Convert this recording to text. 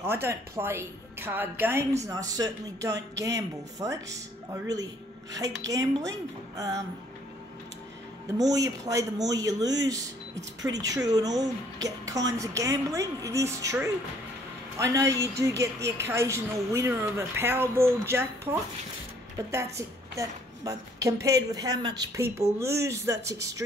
I don't play card games and I certainly don't gamble, folks. I really hate gambling. The more you play, the more you lose. It's pretty true in all kinds of gambling. It is true. I know you do get the occasional winner of a Powerball jackpot, but that's it. But compared with how much people lose, that's extremely.